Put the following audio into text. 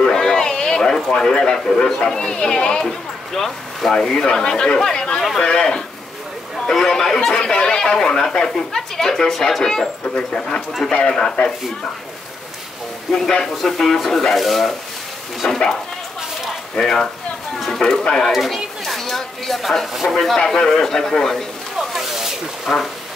有，我来看虾仔，来给你三个来鱼卵来，哎，对对，哎呦，买1000的要帮我拿代币，这边小姐的，这边小，她不知道要拿代币嘛，应该不是第一次来了，不是吧？对啊，不是第一摆啊，因为啊后面大哥我有看过呢，啊。